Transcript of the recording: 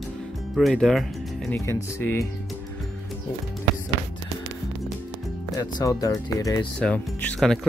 breather, and you can see, oh, this side, that's how dirty it is. So just gonna